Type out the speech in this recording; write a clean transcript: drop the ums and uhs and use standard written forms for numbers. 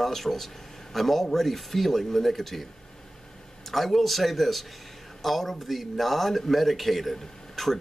Nostrils. I'm already feeling the nicotine. I will say this, out of the non-medicated